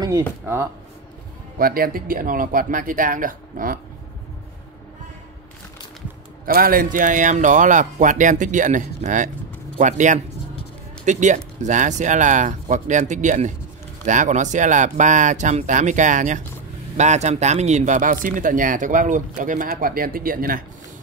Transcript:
80.000 đó. Quạt đen tích điện hoặc là quạt Makita cũng được. Đó. Các bác lên cho em đó là quạt đen tích điện này. Đấy. Quạt đen tích điện, giá sẽ là quạt đen tích điện này. Giá của nó sẽ là 380k nhá. 380.000 và bao ship đến tận nhà cho các bác luôn. Cho cái mã quạt đen tích điện như này.